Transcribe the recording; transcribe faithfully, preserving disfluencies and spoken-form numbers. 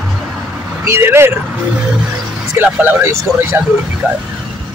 Mi deber es que la palabra de Dios corra y sea glorificada.